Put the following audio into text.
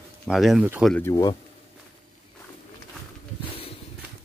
بعدين ندخل لجوا.